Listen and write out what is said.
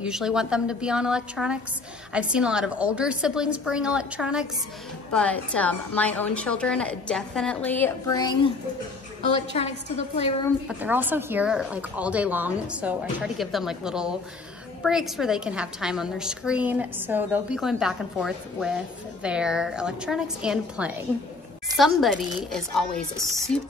Usually want them to be on electronics. I've seen a lot of older siblings bring electronics, but my own children definitely bring electronics to the playroom, but they're also here like all day long. So I try to give them like little breaks where they can have time on their screen. So they'll be going back and forth with their electronics and playing. Somebody is always super